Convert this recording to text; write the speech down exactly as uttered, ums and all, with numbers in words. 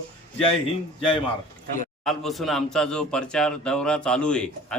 जय हिंद, जय महाराष्ट्र. कालपासून आमचा जो प्रचार दौरा चालू आहे.